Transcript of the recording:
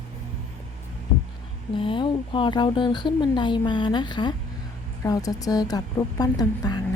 แล้วพอเราเดินขึ้นบันไดมานะคะ เราจะเจอกับรูปปั้นต่างๆ